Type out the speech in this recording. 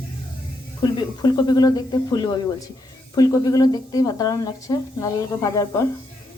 ফুলকপিগুলো দেখতে, ফুলকপি বলছি, ফুলকপিগুলো দেখতেই দারুণ লাগছে লাল লাল করে ভাজার পর।